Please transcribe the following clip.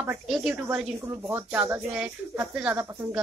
But एक YouTuber है जिनको मैं बहुत ज़्यादा जो है हद से ज़्यादा पसंद।